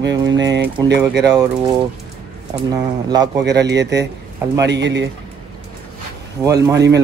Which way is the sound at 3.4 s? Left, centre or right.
Right.